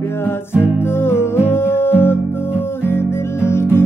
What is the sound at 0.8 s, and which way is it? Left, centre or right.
Music, left.